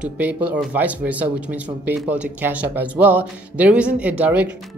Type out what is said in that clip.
To PayPal or vice versa, which means from PayPal to Cash App as well. There isn't a direct